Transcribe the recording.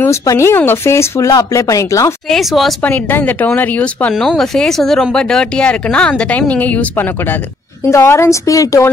Use பண்ணி உங்கள் face ஃபுல்லாக அப்ளை பண்ணிக்கலாம். ஃபேஸ் வாஷ் பண்ணிட்டு தான் இந்த டோனர் யூஸ் பண்ணணும். உங்கள் ஃபேஸ் வந்து ரொம்ப டர்ட்டியாக இருக்குன்னா அந்த டைம் நீங்கள் யூஸ் பண்ணக்கூடாது. இந்த ஆரஞ்சு பீல்.